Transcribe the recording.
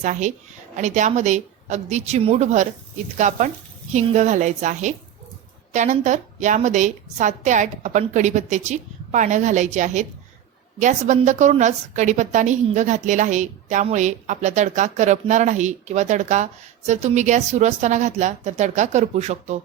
आहे आणि त्यामध्ये अगदी चिमूटभर इतका आपण हिंग घालायचा आहे. त्यानंतर यामध्ये 7 ते 8 आपण कढीपत्त्याची पानं घालायची आहेत. गॅस बंद करूनच कढीपत्ता आणि हिंग घातलेला आहे, त्यामुळे आपला तडका करपणार नाही किंवा तडका जर तुम्ही गॅस सुरू असताना घातला तर तडका करपू शकतो.